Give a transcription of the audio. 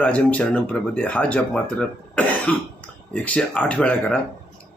राजम शरणम प्रपद्ये हा जप मात्र 108 वेळा करा.